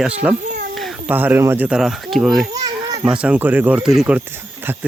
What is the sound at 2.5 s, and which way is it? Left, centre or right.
Children playing, right.